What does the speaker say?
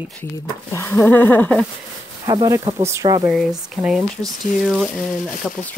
Feed. How about a couple strawberries? Can I interest you in a couple strawberries?